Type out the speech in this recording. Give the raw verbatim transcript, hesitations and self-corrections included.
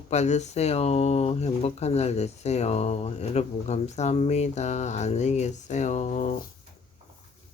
받으세요. 행복한 날 되세요. 여러분 감사합니다. 안녕히 계세요.